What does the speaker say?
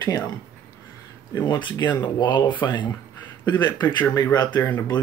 Tim. And once again, the Wall of Fame. Look at that picture of me right there in the blue.